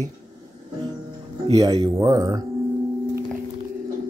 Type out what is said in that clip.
Yeah, you were.